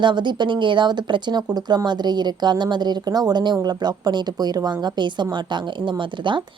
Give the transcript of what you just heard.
அதாவது இப்போ நீங்கள் ஏதாவது பிரச்சனை கொடுக்குற மாதிரி இருக்குது, அந்த மாதிரி இருக்குன்னா உடனே உங்களை பிளாக் பண்ணிட்டு போயிடுவாங்க, பேச மாட்டாங்க. இந்த மாதிரி தான்.